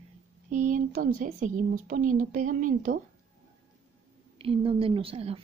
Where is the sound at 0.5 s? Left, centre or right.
Right.